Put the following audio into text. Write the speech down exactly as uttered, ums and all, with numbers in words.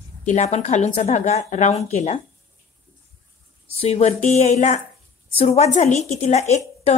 तिला आपण खालूनचा धागा राऊंड केला. सुई वरती यायला सुरुवात झाली की तिला एक टर्न.